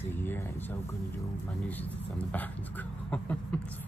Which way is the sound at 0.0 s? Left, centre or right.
Centre.